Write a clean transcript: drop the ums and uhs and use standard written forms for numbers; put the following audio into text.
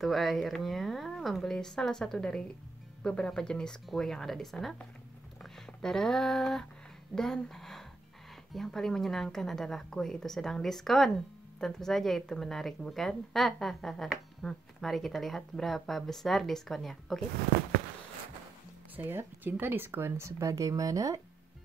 Akhirnya membeli salah satu dari beberapa jenis kue yang ada di sana. Tada! Dan yang paling menyenangkan adalah kue itu sedang diskon. Tentu saja itu menarik, bukan? Mari kita lihat berapa besar diskonnya. Oke. Saya pecinta diskon sebagaimana.